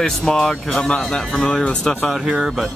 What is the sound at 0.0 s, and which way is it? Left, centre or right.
Speech, centre.